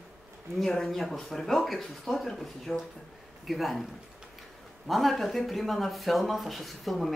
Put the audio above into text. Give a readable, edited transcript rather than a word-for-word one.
Nėra nieko svarbiau, kaip sustoti ir pasidžiaugti gyvenimu. Man apie tai primena filmas, aš esu filmų.